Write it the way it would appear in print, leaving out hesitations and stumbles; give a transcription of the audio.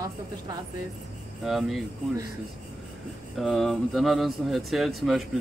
Auf der Straße ist. Ja, mega cool ist das. Und dann hat er uns noch erzählt, zum Beispiel,